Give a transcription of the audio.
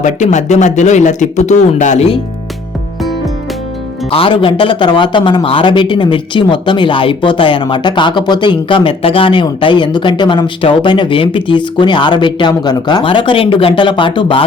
కాబట్టి మధ్య మధ్యలో ఇలా తిప్పుతూ ఉండాలి. 6 గంటల తర్వాత మనం ఆరబెట్టిన మిర్చి మొత్తం ఇలా అయిపోతాయి అనమాట. కాకపోతే ఇంకా మెత్తగానే ఉంటాయి, ఎందుకంటే మనం స్టవ్ పైన వేంపి తీసుకుని ఆరబెట్టాము కనుక. మరొక 2 గంటల పాటు బాగా